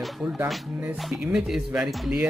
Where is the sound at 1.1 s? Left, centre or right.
Centre.